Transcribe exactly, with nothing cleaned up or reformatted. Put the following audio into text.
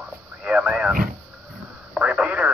Yeah, man. Repeater.